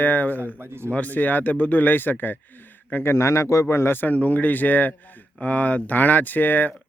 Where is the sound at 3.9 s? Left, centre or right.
Left.